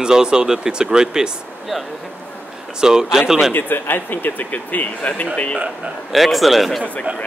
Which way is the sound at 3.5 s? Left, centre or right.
Left.